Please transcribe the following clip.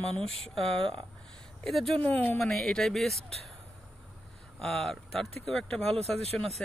মানুষ, এদের জন্য মানে এটাই বেস্ট। আর তার থেকেও একটা ভালো সাজেশন আছে।